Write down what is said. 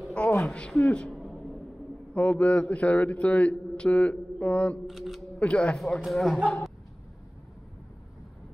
Oh shit. Hold there. Okay, ready? 3, 2, 1. Okay, fucking hell.